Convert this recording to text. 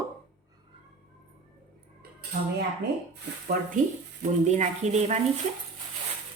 હવે આપણે ઉપરથી બુંદી નાખી દેવાની છે.